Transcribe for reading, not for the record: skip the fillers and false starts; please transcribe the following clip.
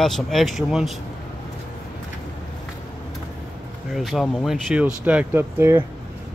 Got some extra ones. There's all my windshields stacked up there.